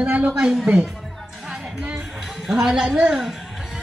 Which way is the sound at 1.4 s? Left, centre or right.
Centre.